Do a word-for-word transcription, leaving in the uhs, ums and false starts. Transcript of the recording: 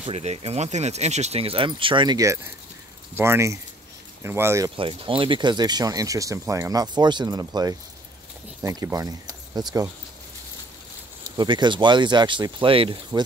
For today. And one thing that's interesting is I'm trying to get Barney and Wiley to play, only because they've shown interest in playing. I'm not forcing them to play. Thank you, Barney. Let's go. But because Wiley's actually played with